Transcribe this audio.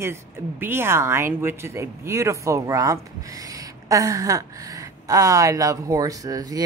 His behind, which is a beautiful rump. I love horses. You